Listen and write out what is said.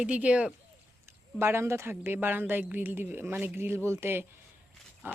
এদিকে বারান্দা থাকবে, বারান্দায় গ্রিল দিবে, মানে গ্রিল বলতে।